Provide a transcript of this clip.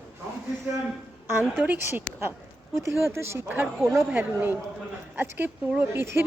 আন্তরিক শিক্ষা, পুঁথিগত শিক্ষার কোনো ভ্যালু নেই। আজকে পুরো পৃথিবী।